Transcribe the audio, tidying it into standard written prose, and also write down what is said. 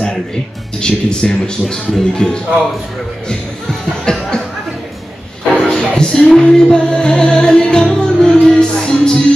Saturday. The chicken sandwich looks really good. Oh, it's really good. Is anybody gonna listen to?